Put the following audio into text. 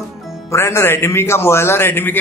Friend Redmi का mobile है, Redmi के।